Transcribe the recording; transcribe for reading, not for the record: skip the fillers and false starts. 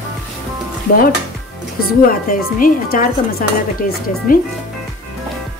बहुत खुशबू आता है इसमें, अचार का मसाला का टेस्ट है इसमें।